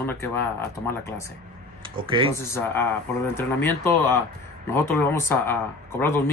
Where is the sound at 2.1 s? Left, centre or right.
Centre.